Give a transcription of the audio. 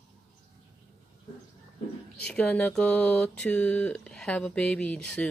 She gonna go to have a baby soon.